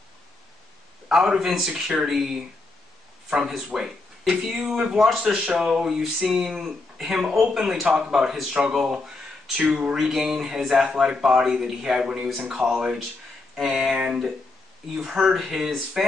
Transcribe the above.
out of insecurity from his weight. If you have watched the show, you've seen him openly talk about his struggle to regain his athletic body that he had when he was in college, and you've heard his